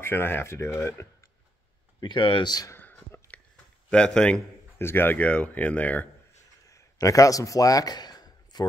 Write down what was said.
I have to do it because that thing has got to go in there. And I caught some flack for